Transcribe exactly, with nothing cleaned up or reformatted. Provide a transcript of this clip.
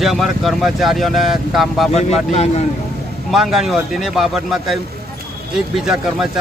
જે અમારા કર્મચારીઓને કામ બાબત માટે માંગણીઓ હતી ને એ બાબતમાં કંઈ એકબીજા કર્મચારી.